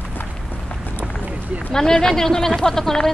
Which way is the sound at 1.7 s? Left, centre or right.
Centre.